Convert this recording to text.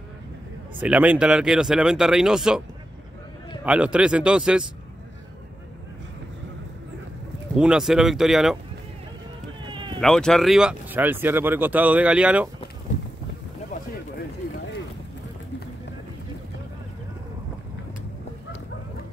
Se lamenta el arquero, se lamenta Reynoso. A los tres entonces. 1-0 Victoriano. La 8 arriba, ya el cierre por el costado de Galeano.